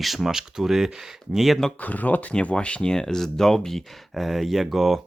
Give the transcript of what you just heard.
Miszmasz, który niejednokrotnie właśnie zdobi jego